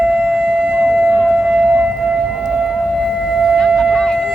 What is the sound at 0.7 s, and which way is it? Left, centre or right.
Civil defense siren, right.